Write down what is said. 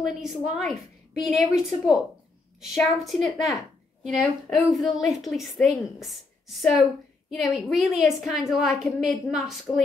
In his life, being irritable, shouting at them, you know, over the littlest things. So, you know, it really is kind of like a mid-masculine.